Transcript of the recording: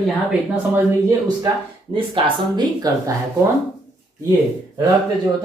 यहाँ पे इतना समझ लीजिए, उसका निष्कासन भी करता है। कौन? ये रक्त जो होता।